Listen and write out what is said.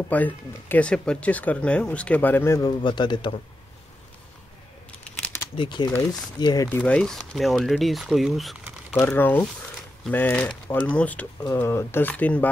कैसे परचेस करना है उसके बारे में मैं बता देता हूँ। देखिए गाइस, ये है डिवाइस। मैं ऑलरेडी इसको यूज़ कर रहा हूँ। मैं ऑलमोस्ट 10 दिन बाद।